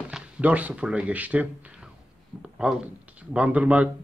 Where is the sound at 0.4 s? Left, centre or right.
Right.